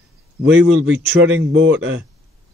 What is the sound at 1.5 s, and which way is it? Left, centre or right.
Speech, right.